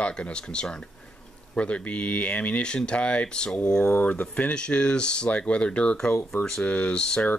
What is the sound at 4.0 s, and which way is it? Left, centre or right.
Speech, left.